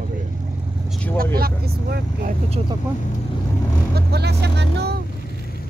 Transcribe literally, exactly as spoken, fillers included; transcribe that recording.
С человека. The Clock is working. А это что такое? Ba't wala siyang ano?